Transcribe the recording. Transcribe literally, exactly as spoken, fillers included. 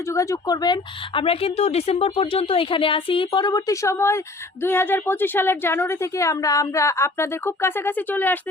যোগাযোগ করবেন। আমরা কিন্তু ডিসেম্বর পর্যন্ত এখানে আসি। পরবর্তী সময় দুই হাজার পঁচিশ সালের জানুয়ারি থেকে আমরা আমরা আপনাদের খুব কাছাকাছি চলে আসতে।